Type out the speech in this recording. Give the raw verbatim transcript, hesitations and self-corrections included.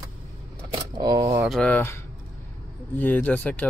और ये जैसा कि।